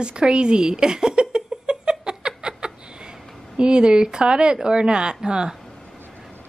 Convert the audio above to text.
Is crazy. You either caught it or not, huh?